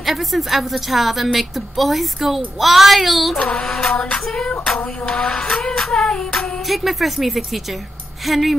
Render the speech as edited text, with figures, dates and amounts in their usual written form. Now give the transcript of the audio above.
Ever since I was a child, I make the boys go wild. All you wanna do, all you wanna do, baby. Take my first music teacher, Henry.